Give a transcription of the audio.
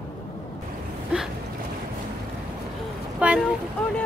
Finally. Oh no.